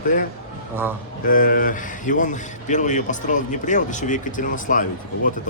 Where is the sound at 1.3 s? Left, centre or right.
Left.